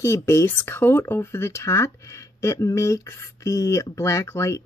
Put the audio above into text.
Base coat over the top. It makes the black light